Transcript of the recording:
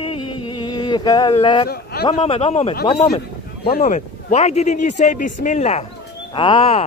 One moment, one moment, one moment, one moment. Why didn't you say Bismillah? Ah.